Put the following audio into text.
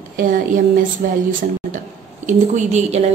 MS values అనమాట. ఎందుకు ఇది ఎలా?